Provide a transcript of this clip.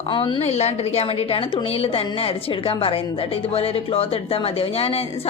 ഒന്നും ഇല്ലാണ്ടിരിക്കാൻ വേണ്ടിയിട്ടാണ് തുണിയിൽ തന്നെ അരച്ചെടുക്കാൻ പറയുന്നത് കേട്ടോ. ഇതുപോലെ ഒരു ക്ലോത്ത് എടുത്താൽ മതിയാവും. ഞാൻ